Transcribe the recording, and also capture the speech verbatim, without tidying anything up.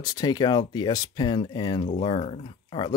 Let's take out the S Pen and learn. All right,